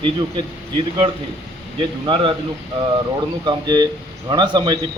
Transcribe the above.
ત્રીજું કે જીતગઢથી જે જૂના રાજનું રોડનું કામ જે ઘણા સમયથી.